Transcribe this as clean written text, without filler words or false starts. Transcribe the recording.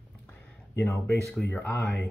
You know, basically your eye.